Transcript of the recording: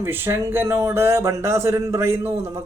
വിഷങ്കനോട് ഭണ്ഡാസുരൻ പറയുന്നു, നമുക്ക്